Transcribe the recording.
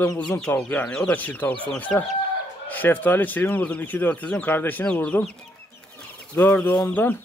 Uzun tavuk yani. O da çil tavuk sonuçta. Şeftali çilimi vurdum. 2400'ün kardeşini vurdum. 4'ü ondan.